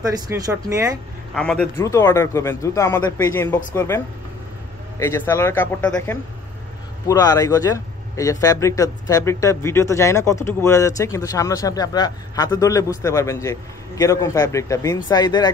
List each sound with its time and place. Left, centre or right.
0.0 s speech: centre
1.3 s speech: centre